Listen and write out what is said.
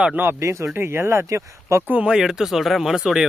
ஆடணும் அப்படின்னு சொல்லிட்டு எல்லாத்தையும் பக்குவமாக எடுத்து சொல்கிற மனசுடைய.